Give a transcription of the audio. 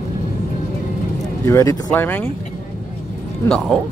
You ready to fly, Mangy? No.